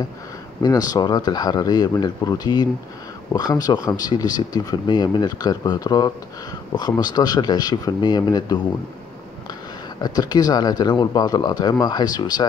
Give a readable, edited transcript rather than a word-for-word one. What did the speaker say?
من السعرات الحرارية من البروتين، و55 ل 60% من الكربوهيدرات، و15 ل 20% من الدهون. التركيز على تناول بعض الأطعمة حيث يساعد.